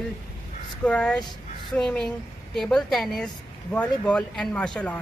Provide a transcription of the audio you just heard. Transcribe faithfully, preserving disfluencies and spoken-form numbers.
Squash, swimming, table tennis, volleyball and martial arts.